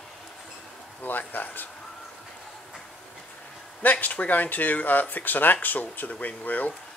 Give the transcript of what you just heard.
Like that. Next we're going to fix an axle to the Windwheel.